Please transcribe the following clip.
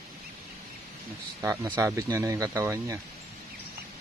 Nasabit niya na yung katawan niya.